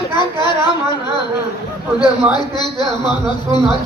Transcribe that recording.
काय करा म्हणा, तुले माहिती जे म्हणा सुना.